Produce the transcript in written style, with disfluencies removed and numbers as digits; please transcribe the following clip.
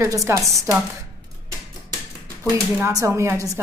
Just got stuck. Please do not tell me I just got.